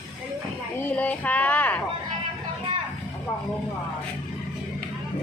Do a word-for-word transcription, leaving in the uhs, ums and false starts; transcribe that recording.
นี่เลยค่ะ เอากล่องลงหน่อย